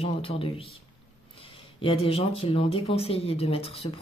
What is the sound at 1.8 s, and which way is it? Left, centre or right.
Speech, left.